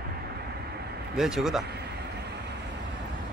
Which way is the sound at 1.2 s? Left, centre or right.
Centre.